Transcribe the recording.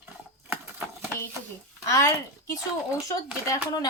এইটুকুই। আর কিছু ঔষধ যেটা এখনো।